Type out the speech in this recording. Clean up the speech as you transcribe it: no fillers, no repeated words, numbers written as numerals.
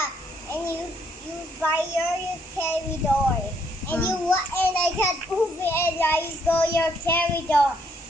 And you buy your corridor. And you and I got movie and I go your corridor.